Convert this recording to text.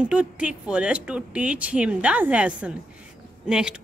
Into thick forest to teach him the lesson. Next.